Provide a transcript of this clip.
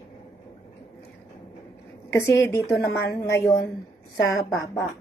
Kasi dito naman ngayon sa baba.